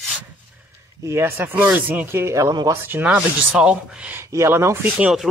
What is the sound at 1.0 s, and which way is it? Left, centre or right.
Speech, right.